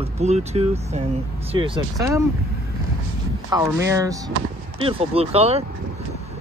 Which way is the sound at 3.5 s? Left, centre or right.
Centre.